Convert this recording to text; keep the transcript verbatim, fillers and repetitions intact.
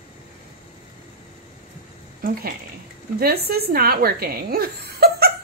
Okay, this is not working.